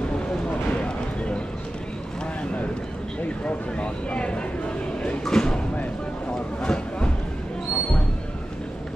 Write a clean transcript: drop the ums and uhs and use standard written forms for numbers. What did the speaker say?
Brand new. These rods are like these, you know what I mean?